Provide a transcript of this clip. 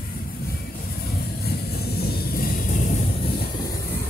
(no speech)